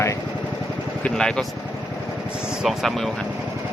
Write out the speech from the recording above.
ขึ้นหลายก็2-3 มื้อหัน